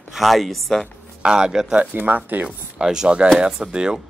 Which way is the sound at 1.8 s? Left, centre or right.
Right.